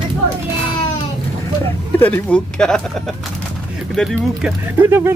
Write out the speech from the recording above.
Udah dibuka. Udah dibuka. Udah.